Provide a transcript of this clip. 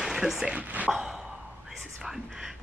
Because same. Oh, this is fun.